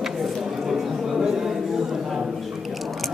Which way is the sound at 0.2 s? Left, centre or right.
Centre.